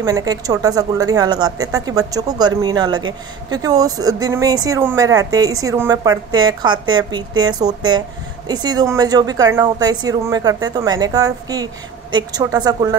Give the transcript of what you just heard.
मैंने कहा एक छोटा सा कूलर यहाँ लगाते हैं ताकि बच्चों को गर्मी ना लगे, क्योंकि वो उस दिन में इसी रूम में रहते हैं, इसी रूम में पढ़ते हैं, खाते हैं, पीते हैं, सोते हैं, इसी रूम में जो भी करना होता है इसी रूम में करते हैं। तो मैंने कहा कि एक छोटा सा कूलर।